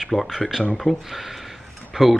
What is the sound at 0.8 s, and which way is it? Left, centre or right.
Dishes, left.